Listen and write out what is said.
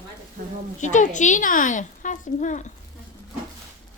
55 na, 55.